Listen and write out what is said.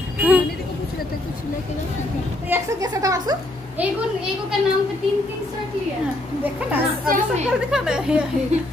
को पूछ लेते कुछ लेके जाओ। एक सौ कैसा था आंसू? एगो एगो का नाम का तीन तीन शर्ट लिया। देखो ना, अभी सब देखो ना।